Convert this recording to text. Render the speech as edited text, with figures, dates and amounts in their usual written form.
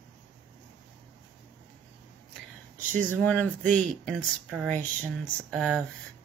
She's one of the inspirations of